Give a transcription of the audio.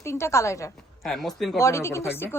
তিনটা কালার এটা। হ্যাঁ, মসলিন কটনের উপর বডিতে কিন্তু থাকবে।